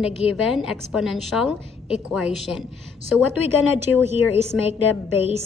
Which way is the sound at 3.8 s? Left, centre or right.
Centre.